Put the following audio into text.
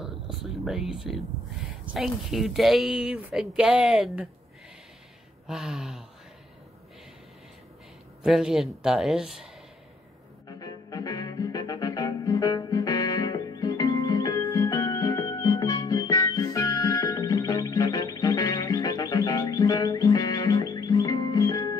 That's amazing. Thank you, Dave, again. Wow. Brilliant, that is.